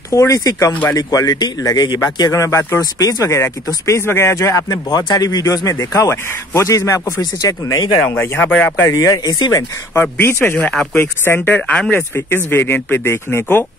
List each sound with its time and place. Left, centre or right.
0.1 s a man's voice: left
2.0 s a man's voice: left
2.3 s speech: left
2.8 s a man's voice: left
4.9 s speech: left
7.2 s speech: left
8.0 s speech: left
8.5 s speech: left
8.8 s speech: left
9.1 s speech: left
10.1 s speech: left
10.7 s speech: centre
11.0 s speech: left
11.9 s speech: left